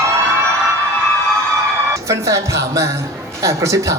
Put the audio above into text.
แฟนๆถามมาแอบกระซิบถาม